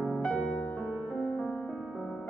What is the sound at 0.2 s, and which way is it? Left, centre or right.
Music, left.